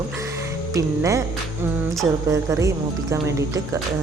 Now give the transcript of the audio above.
പിന്നെ ചെറുപയർ കറി മൂപ്പിക്കാൻ വേണ്ടിയിട്ട്.